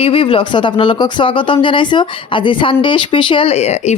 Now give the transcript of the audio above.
UV ব্লগছত আপোনালোকক স্বাগতম জনাইছোঁ। আজি ছানডে স্পেচিয়েল।